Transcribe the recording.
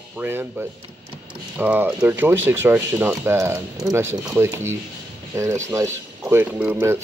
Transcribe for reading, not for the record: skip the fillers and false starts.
brand, but their joysticks are actually not bad. They're nice and clicky, and it's nice quick movement.